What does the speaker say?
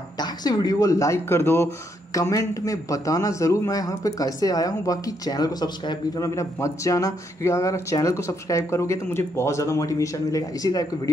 फटाक से वीडियो को लाइक कर दो, कमेंट में बताना ज़रूर मैं यहाँ पे कैसे आया हूँ। बाकी चैनल को सब्सक्राइब भी करना बिना मत जाना, क्योंकि अगर आप चैनल को सब्सक्राइब करोगे तो मुझे बहुत ज़्यादा मोटिवेशन मिलेगा इसी टाइप के वीडियो।